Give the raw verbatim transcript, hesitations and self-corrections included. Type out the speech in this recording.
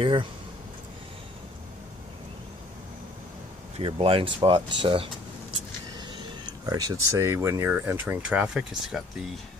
Here, for your blind spots, uh, or I should say when you're entering traffic, it's got the